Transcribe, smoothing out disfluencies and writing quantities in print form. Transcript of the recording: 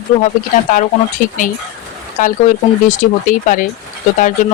হবে কিনা তারও কোনো ঠিক নেই, কালকেও এরকম বৃষ্টি হতেই পারে। তো তার জন্য।